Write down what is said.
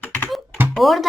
Orada.